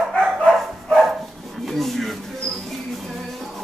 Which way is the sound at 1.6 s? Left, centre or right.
Centre.